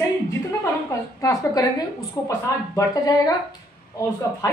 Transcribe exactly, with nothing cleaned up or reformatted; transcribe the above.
जितना बार हम ट्रांसफर करेंगे उसको पसाज बढ़ता जाएगा और उसका फाइव।